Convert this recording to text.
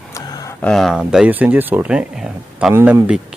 தயவு செஞ்சு சொல்கிறேன், தன்னம்பிக்கை.